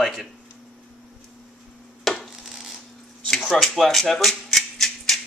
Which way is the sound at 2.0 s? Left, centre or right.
Centre.